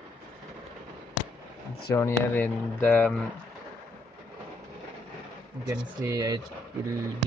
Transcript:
It's shown here in the, you can see it will.